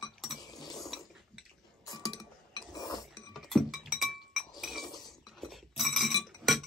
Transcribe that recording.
(no speech)